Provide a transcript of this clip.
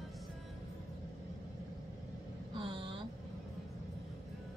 Aww.